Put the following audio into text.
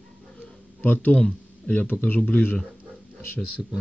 Потом я покажу ближе. Сейчас, секунду.